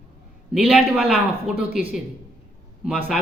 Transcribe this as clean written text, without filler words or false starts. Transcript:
నీలాంటి వాళ్ళ ఆమె ఫోటోకేసేది. మా.